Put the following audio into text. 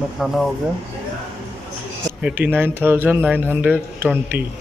खाना हो गया 89,920।